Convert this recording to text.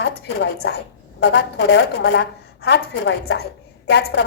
हात फिरवायचा आहे. बघा, थोड्या वेळ तुम्हाला हात फिरवायचा आहे. त्याचप्रमाणे.